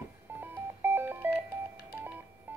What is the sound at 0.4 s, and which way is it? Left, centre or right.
Telephone dialing, right.